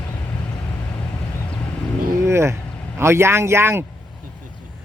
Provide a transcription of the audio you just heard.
เออเอายางยาง